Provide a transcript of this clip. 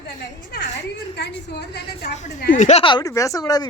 அறிவு இருக்கா? நீ சோறு தானே சாப்பிடுத. ஏன் அப்படி பேசக்கூடாது.